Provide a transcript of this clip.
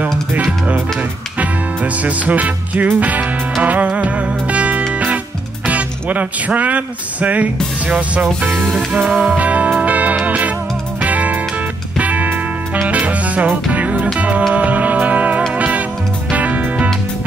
Don't need a thing. This is who you are. What I'm trying to say is you're so beautiful. You're so beautiful.